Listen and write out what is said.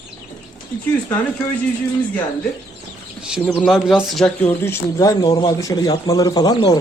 200 tane köy civcivimiz geldi. Şimdi bunlar biraz sıcak gördüğü için İbrahim, normalde şöyle yatmaları falan normal.